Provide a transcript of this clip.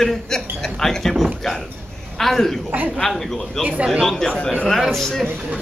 Hay que buscar algo de donde aferrarse.